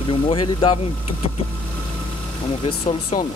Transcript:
Subir o morro, ele dava um tuc, tuc, tuc. Vamos ver se solucionou.